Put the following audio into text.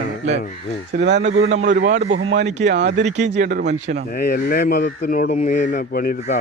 അല്ലേ? ശ്രീനാരായണ ഗുരു നമ്മൾ ഒരുപാട് ബഹുമാനിക്കുകയും ആദരിക്കുകയും ചെയ്യേണ്ട ഒരു മനുഷ്യനാണ്. ഞാൻ എല്ലാ മതത്തിനോടും ഇങ്ങനെ പണിയെടുത്ത.